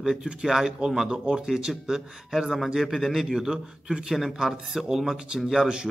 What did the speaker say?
Ve Türkiye'ye ait olmadığı ortaya çıktı. Her zaman CHP'de ne diyordu? Türkiye'nin partisi olmak için yarışıyor.